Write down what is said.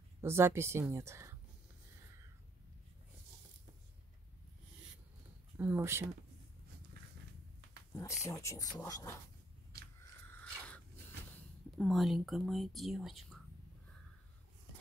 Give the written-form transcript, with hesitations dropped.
Записи нет. В общем, все очень сложно. Маленькая моя девочка.